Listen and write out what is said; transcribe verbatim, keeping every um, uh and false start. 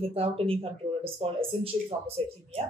Without any control. It is called essential thrombocythemia.